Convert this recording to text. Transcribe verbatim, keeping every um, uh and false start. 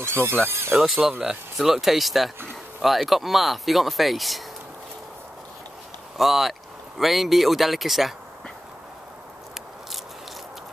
Looks lovely. It looks lovely. Does it look tasty? Right, you got my mouth, you got my face. Right, rain beetle delicacy.